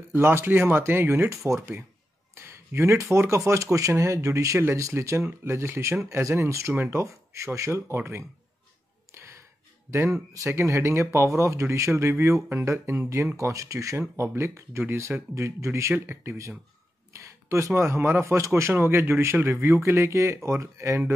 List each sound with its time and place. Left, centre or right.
0.1 s speech: right
9.1 s music: right
9.8 s speech: right